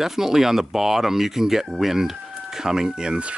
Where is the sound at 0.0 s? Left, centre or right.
Centre.